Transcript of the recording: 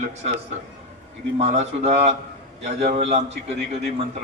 लक्ष असतं. अगदी मला सुद्धा ज्या ज्या वेळेला आमची कधी कधी मंत्र.